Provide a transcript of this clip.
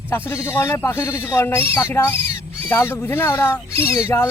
চাষিরও কিছু করার নাই, পাখিরও কিছু করার নাই। পাখিরা জাল তো বুঝে না, ওরা কী বুঝে জাল।